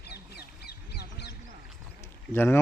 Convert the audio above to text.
Jangaon.